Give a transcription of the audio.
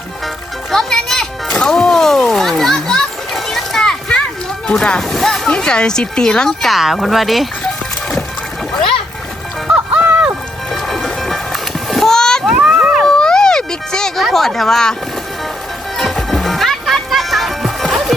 ล้มแน่นี่ โอ้ ล้มล้มตีลังกาห้ามล้ม กูด่านี่ก็สิตีลังกาเพิ่นว่าดิ โอ้โอ้ โพดโอ้ยบิ๊กเซ่ก็โพดแต่ว่า กัดกัดกัด